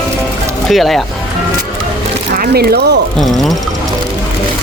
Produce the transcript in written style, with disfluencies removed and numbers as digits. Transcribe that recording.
คืออะไรอ่ะ มาร์ชเมลโล่ อืม